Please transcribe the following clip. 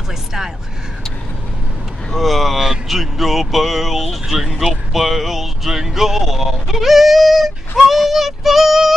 Style. Jingle bells, jingle bells, jingle all the way. Oh, what fun.